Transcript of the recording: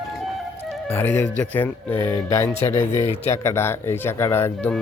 আর এই যে দেখছেন ডাইন সাইডে যে এই চাকাটা একদম।